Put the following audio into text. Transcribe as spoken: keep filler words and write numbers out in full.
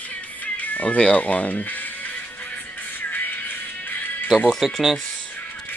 of the outline. Double thickness.